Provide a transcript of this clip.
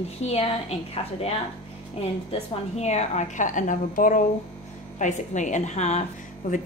Here and cut it out, and this one here I cut another bottle basically in half with a